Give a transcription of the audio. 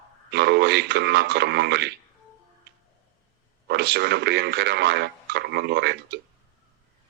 നിർവഹിക്കുന്ന കർമ്മങ്ങളിൽ പടച്ചവന് പ്രിയങ്കരമായ കർമ്മം എന്ന് പറയുന്നത്.